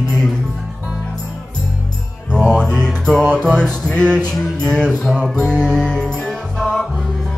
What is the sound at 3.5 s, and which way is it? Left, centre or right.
Male singing, centre.